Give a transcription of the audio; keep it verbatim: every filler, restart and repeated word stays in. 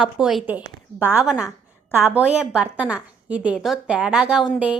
అప్పు అయితే భావన కాబోయే భర్తన? ఇదేదో తేడాగా ఉందే.